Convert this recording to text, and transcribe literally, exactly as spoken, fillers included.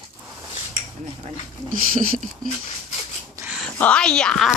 Vane, vane, vane. Ai,